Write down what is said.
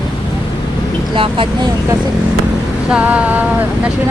Lakad ngayon kasi sa National.